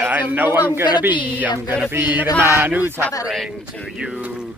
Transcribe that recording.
I know I'm gonna be the man who's havering to you.